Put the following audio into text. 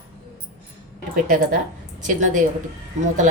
పెట్టా కదా, చిన్నది ఒకటి మూతల.